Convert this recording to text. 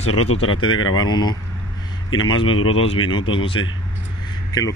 Hace rato traté de grabar uno y nada más me duró 2 minutos, no sé qué es lo